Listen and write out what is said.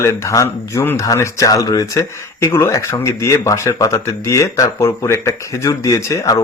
ধান, জুম ধানের চাল রয়েছে, এগুলো একসঙ্গে দিয়ে বাঁশের পাতাতে দিয়ে তারপর উপরে একটা খেজুর দিয়েছে, আর।